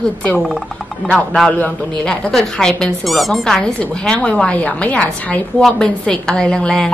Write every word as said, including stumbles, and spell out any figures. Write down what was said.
คือเจล ดอกดาวเรืองตัวนี้แหละ ถ้าเกิดใครเป็นสิวเราต้องการให้สิวแห้งไวๆอ่ะไม่อยากใช้พวกเบนซิกอะไรแรงๆ